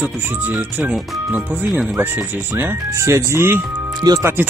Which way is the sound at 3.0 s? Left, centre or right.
Right.